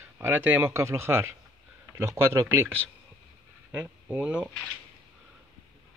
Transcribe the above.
Ahora tenemos que aflojar los cuatro clics, ¿eh? 1,